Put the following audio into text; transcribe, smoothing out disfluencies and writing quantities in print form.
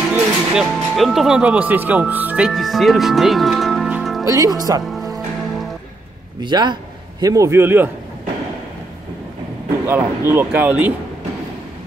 Deus do céu. Eu não tô falando pra vocês que é os feiticeiros chineses. Olha aí, moçada. Já removeu ali, ó. Olha lá, do local ali.